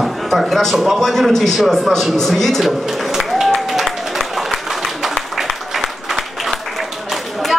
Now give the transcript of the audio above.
Так, хорошо, поаплодируйте еще раз нашим свидетелям.